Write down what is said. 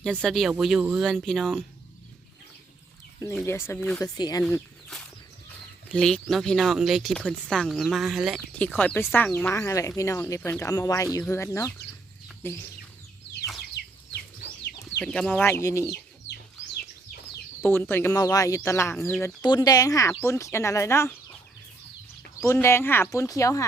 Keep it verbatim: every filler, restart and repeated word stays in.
ยันเสเดียวบ่อยู่เฮือนพี่น้อง นี่เดี๋ยวสบิวก็สิอัน เล็กเนาะพี่น้องเล็กที่เพิ่นสั่งมาแหละที่คอยไปสั่งมาแหละพี่น้องเดี๋ยวเพิ่นก็เอามาไว้อยู่เฮือนเนาะ นี่ เพิ่นก็มาไว้อยู่นี่ ปูนเพิ่นก็มาไว้อยู่ตารางเฮือน ปูนแดงหาปูนอันอะไรเนาะ ปูนแดงหาปูนเขียวหา